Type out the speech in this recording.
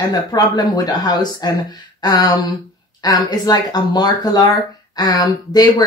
And a problem with a house, and it's like a makelaar. They were